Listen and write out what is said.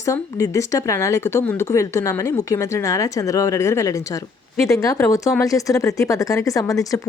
నిర్దిష్ట ప్రణాళికతో ముందుకు వెళ్తున్నామని ముఖ్యమంత్రి నారా చంద్రబాబు నాయుడు గారు వెల్లడించారు. ఈ విధంగా ప్రభుత్వం అమలు చేస్తున్న ప్రతి పథకానికి సంబంధించిన